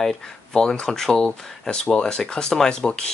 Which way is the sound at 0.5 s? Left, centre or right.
Centre.